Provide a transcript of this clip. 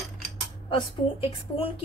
एक स्पून की।